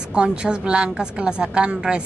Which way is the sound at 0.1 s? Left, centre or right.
Centre.